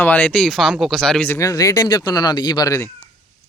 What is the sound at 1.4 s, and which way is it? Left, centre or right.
Speech, left.